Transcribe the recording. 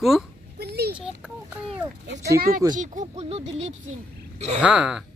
चीकू कुल्लू। चीकू कुल्लू दिलीप सिंह। हाँ।